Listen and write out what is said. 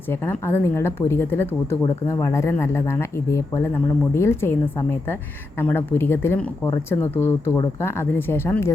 വെച്ചേക്കണം. അത് നിങ്ങളുടെ പുരികത്തിൽ തൂത്ത് കൊടുക്കുന്നത് വളരെ നല്ലതാണ്. ഇതേപോലെ നമ്മൾ മുടിയിൽ ചെയ്യുന്ന സമയത്ത് നമ്മുടെ പുരികത്തിലും കുറച്ചൊന്ന് തൂത്ത് കൊടുക്കുക. അതിനുശേഷം.